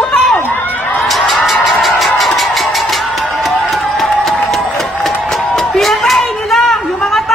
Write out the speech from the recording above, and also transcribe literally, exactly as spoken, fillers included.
Pinatay nila yung mga